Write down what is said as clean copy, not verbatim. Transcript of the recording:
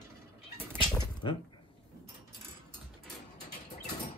Yep.